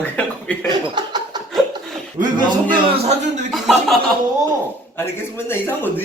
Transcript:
그냥 커피예요. 왜 그 선배는 사주는데 왜 이렇게 의심해요? 아니 계속 맨날 이상한 거.